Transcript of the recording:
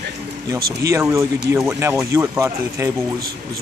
You know, so he had a really good year. What Neville Hewitt brought to the table was